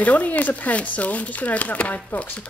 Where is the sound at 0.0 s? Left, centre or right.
Left.